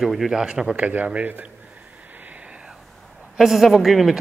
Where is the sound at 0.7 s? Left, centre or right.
Right.